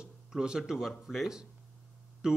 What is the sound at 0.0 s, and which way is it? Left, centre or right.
A man's voice, centre.